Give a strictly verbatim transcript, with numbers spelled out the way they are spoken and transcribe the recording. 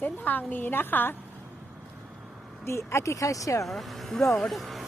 ส้นทางนี้นะคะ The Agriculture Road.